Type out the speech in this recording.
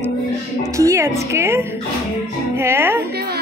কি আজকে? হ্যাঁ।